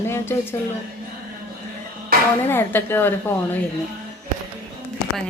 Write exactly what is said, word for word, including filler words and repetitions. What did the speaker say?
ഞാൻ ചോദിച്ചുള്ളൂ. ഫോണ് നേരത്തൊക്കെ ഓരോ ഫോൺ വരുന്നത്. അപ്പം.